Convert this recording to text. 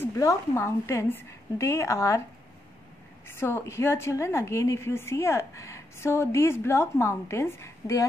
Block mountains, they are, so here children again if you see, so these block mountains, they are